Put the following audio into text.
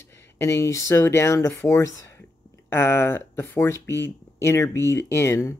And then you sew down the fourth bead, inner bead in.